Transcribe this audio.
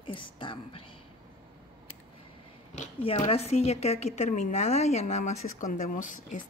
estambre. Y ahora sí, ya queda aquí terminada, ya nada más escondemos.